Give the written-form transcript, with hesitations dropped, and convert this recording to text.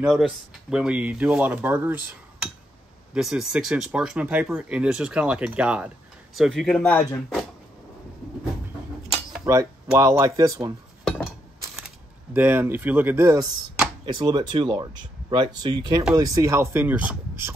Notice when we do a lot of burgers, this is 6-inch parchment paper, and it's just kind of like a guide. So if you can imagine, right, while I like this one, then if you look at this, it's a little bit too large, right? So you can't really see how thin your